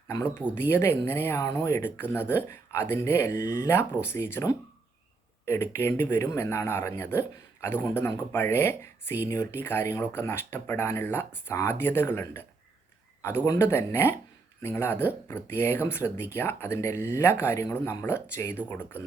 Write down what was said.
നമ്മൾ പുതിയത് എങ്ങനെയാണോ എടുക്കുന്നത് അതിന്റെ എല്ലാ പ്രൊസീജിയറും എടുക്കേണ്ടി വരും എന്നാണ് അറിഞ്ഞത്. അതുകൊണ്ട് നമുക്ക് പഴയ സീനിയോറിറ്റി കാര്യങ്ങളൊക്കെ നഷ്ടപ്പെടാനുള്ള സാധ്യതകളുണ്ട്. അതുകൊണ്ട് തന്നെ നിങ്ങളത് പ്രത്യേകം ശ്രദ്ധിക്കുക. അതിന്റെ എല്ലാ കാര്യങ്ങളും നമ്മൾ ചെയ്തു കൊടുക്കുന്നുണ്ട്.